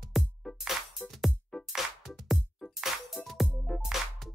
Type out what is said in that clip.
(no speech)